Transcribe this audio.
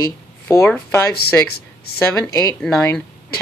4, 5, 6, 7, 8, 9,